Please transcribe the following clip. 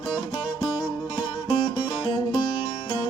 (no speech)